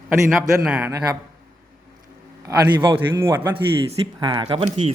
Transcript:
อันนี้นับเดือนหน้านะครับ อันนี้เว้าถึงงวดวันที่15กับวันที่